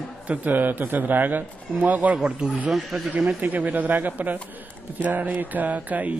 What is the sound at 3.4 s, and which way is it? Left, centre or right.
A man's voice, right.